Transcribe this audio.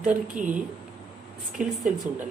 ఇద్దరికి స్కిల్స్ తెలిసి ఉండాలి.